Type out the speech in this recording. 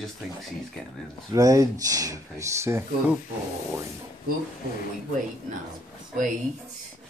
Just thinks he's getting in his Reg, sit. Good boy. Good boy. Wait now. Wait.